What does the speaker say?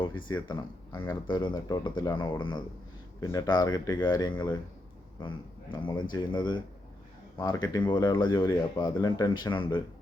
ഓഫീസിൽ എത്തണം. അങ്ങനത്തെ ഒരു നെട്ടോട്ടത്തിലാണ് ഓടുന്നത്. പിന്നെ ടാർഗറ്റ് കാര്യങ്ങൾ, ഇപ്പം നമ്മളും ചെയ്യുന്നത് മാർക്കറ്റിംഗ് പോലെയുള്ള ജോലിയാണ്. അപ്പോൾ അതിലും ടെൻഷനുണ്ട്.